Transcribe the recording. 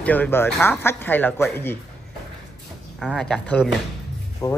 Chơi bời phá phách hay là quậy gì. À chả thơm nhỉ.